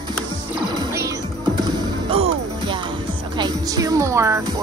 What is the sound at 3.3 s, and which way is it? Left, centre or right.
Speech, centre.